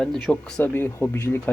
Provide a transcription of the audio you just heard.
Ben de çok kısa bir hobicilik.